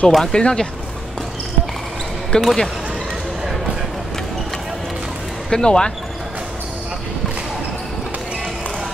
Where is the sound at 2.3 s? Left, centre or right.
Left.